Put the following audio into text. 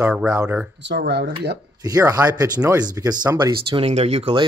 Our router. It's our router, yep. If you hear a high-pitched noise, it's because somebody's tuning their ukulele.